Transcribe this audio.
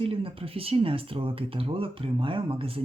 Професійний астролог і таролог, приймаю в магазині.